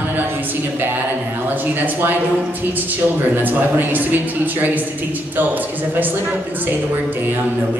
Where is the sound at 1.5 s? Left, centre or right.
Right.